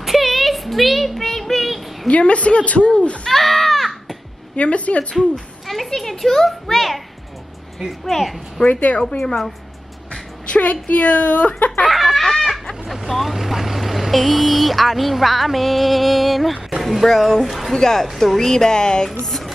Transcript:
Sleep, baby. You're missing a tooth. You're missing a tooth. I'm missing a tooth? Where? Where? Right there. Open your mouth. Tricked you. Hey, I need ramen. Bro, we got 3 bags.